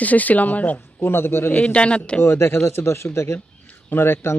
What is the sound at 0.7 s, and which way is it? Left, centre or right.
Speech, left.